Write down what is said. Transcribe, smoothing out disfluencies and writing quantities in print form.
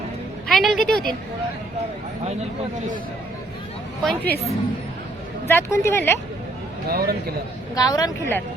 Final किती होतील? Final 25. 25. जात कोणती म्हणले? गावरान केला. गावरान खिल्लार.